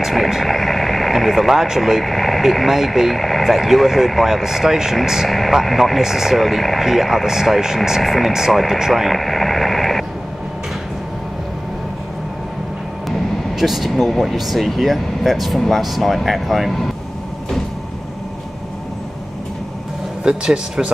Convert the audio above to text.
And with a larger loop, it may be that you are heard by other stations, but not necessarily hear other stations from inside the train. Just ignore what you see here, that's from last night at home. The test was